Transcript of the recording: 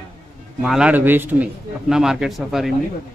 Malad waste में अपना market safari में।